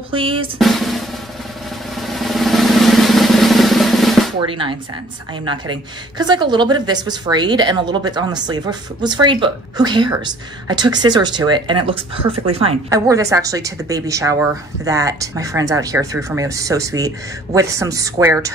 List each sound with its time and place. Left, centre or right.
0.1 s a woman's voice: centre
0.6 s drum: centre
4.4 s a woman's voice: centre